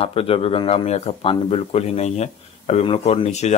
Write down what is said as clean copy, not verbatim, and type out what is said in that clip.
यहाँ पे जो अभी गंगा मैया का पानी बिल्कुल ही नहीं है। अभी हम लोग को और नीचे।